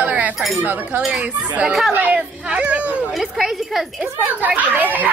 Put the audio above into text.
Color at first, though. The color is so The color is popping. And it's crazy because it's from Target.